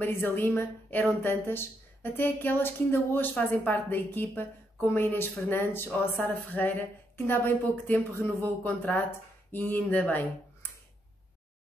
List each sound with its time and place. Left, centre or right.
0.0 s a woman's voice: left